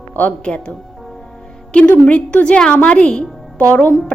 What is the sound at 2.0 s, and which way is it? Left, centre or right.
Speech, left.